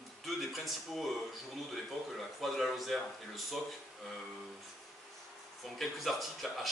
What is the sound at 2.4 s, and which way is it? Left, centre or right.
Speech, centre.